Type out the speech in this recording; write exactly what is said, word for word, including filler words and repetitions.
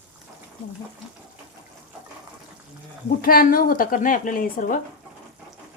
गुठळ्या न होता करणं आहे आपल्याला हे सर्व.